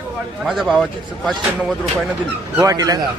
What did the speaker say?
माझ्या भावाची 590 रुपयानं दिली. गुवाहाटीला.